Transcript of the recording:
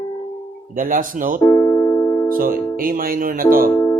The last note. So, A minor na to.